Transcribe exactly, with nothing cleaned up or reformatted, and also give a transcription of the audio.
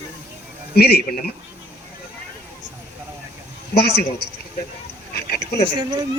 మీరే ఇవ్వండి అమ్మా. బాసింగ్ అవుతుంది. కట్టుకున్నారు.